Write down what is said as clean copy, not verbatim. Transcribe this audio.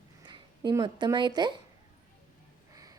ఈ మొత్తం అయితే.